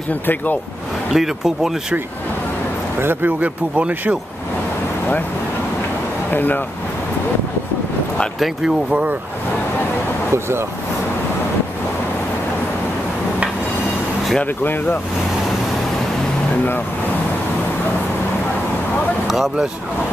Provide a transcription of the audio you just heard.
And take off, leave the poop on the street. That's how people get poop on the shoe, right? And I thank people for her, because she had to clean it up. And God bless you.